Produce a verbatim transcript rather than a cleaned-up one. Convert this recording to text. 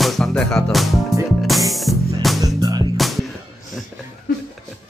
संदेखातो।